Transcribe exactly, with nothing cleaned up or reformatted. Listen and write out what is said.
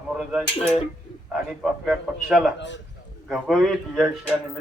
सामोरं जायचंय आणि आपल्या पक्षाला घवघवीत यश या निमित्तानं.